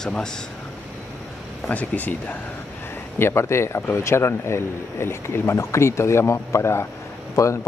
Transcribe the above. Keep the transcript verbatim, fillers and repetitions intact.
Más, más exquisita. Y aparte aprovecharon el, el, el manuscrito, digamos, para poder.